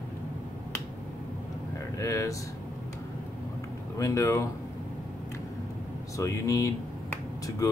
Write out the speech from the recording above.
There it is. Welcome to the window. So you need to go